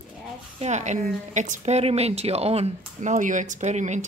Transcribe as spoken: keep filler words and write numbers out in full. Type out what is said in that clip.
Yes. Yeah, and experiment your own. Now you're experimenting.